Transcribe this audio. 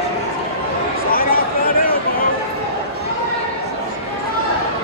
Slide off that elbow.